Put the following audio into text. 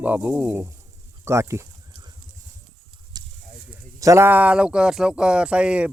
बाबू काठी. चला लवकर लवकर साहेब.